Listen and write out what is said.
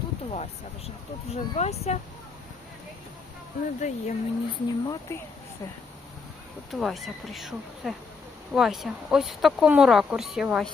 Тут Вася вже. Тут вже Вася не дає мені знімати. Все. Тут Вася прийшов. Все. Вася. Ось в такому ракурсі Вася.